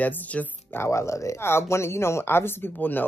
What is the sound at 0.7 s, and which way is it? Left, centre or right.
Speech, left.